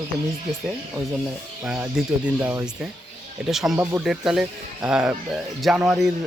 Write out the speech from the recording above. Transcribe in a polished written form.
Miss গেছে, ওই জন্য দ্বিতীয় দিন দেওয়া হয়েছে। এটা সম্ভাব্য ডেট তাহলে জানুয়ারির।